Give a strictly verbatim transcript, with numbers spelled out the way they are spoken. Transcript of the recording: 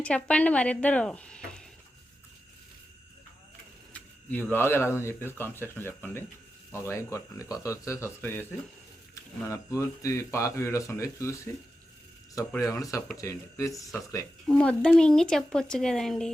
చెప్పండి మరిద్దరు. ఈ వ్లాగ్ ఎలాగని చెప్పేసి కామెంట్ సెక్షన్లో చెప్పండి. ఒక లైక్ కొట్టండి, కొత్త వస్తే సబ్స్క్రైబ్ చేసి మన పూర్తి పాత వీడియోస్ ఉన్నాయి చూసి సపోర్ట్ చేయకుంటే సపోర్ట్ చేయండి. Please subscribe. ముద్ద మింగి చెప్పొచ్చు కదండి.